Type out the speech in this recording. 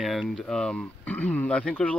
And I think there's a